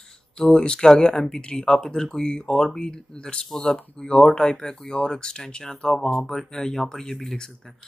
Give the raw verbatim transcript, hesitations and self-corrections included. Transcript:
तो इसके आगे M P three. आप इधर कोई और भी, let's suppose आपकी कोई और टाइप है, कोई और एक्सटेंशन है, तो आप वहाँ पर यहाँ पर ये भी लिख सकते हैं।